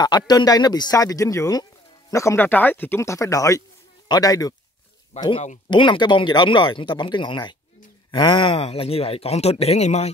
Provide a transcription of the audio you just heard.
Ở trên đây nó bị sai về dinh dưỡng, nó không ra trái thì chúng ta phải đợi ở đây được 4-5 cái bông gì đó, đúng rồi, chúng ta bấm cái ngọn này. À, là như vậy. Còn thôi để ngày mai.